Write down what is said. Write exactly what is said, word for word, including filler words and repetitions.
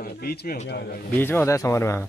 बीच में होता है। बीच में होता है समर में। हाँ।